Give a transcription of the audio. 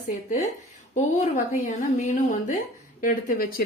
சேர்த்து ஒவ்வொரு வகையான மீனும் வந்து எடுத்து வச்சு.